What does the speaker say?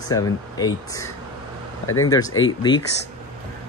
7, 8. I think there's 8 leaks.